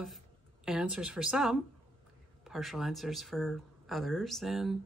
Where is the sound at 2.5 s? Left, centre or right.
Centre.